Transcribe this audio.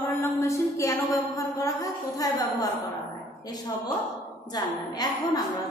Overlock machine কেন ব্যবহার করা হয়, কোথায় ব্যবহার করা হয়, এসবও জানলাম। এখন আমরা